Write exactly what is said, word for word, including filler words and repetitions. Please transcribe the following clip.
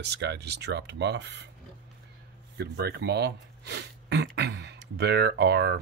This guy just dropped them off. Gonna break them all. There are